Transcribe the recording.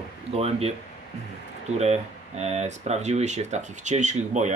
Gołębie, które sprawdziły się w takich ciężkich bojach.